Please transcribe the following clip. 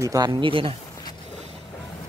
Thì toàn như thế này.